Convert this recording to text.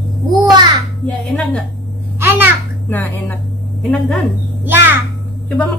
Buah. Ya, enak nggak? Enak. Nah, enak. Enak kan? Ya. Coba.